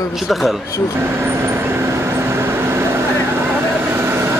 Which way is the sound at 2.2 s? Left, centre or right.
Right.